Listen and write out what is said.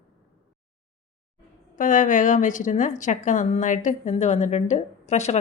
അപ്പോൾ അത് വേകാൻ വെച്ചിരുന്ന ചക്ക നന്നായിട്ട് വെന്ത് വന്നിട്ടുണ്ട്. പ്രഷർ.